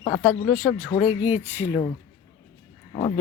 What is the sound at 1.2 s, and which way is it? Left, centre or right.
Speech, centre.